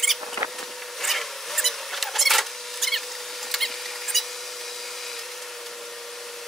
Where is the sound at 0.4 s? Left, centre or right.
Right.